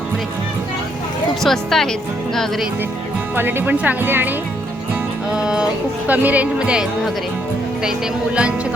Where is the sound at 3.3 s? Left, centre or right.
Right.